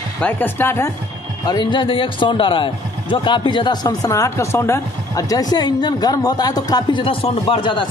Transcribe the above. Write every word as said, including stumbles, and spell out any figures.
Bike start है और engine देखिए एक साउंड आ रहा है जो काफ़ी ज़्यादा सनसनाहट का साउंड है। और जैसे इंजन गर्म होता है तो काफ़ी ज़्यादा साउंड बढ़ जाता है।